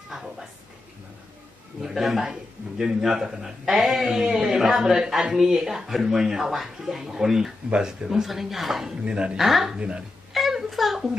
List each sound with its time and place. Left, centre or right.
1.8 s speech: centre
9.0 s speech: right
9.4 s speech: centre
9.8 s speech: centre
10.3 s a sound: centre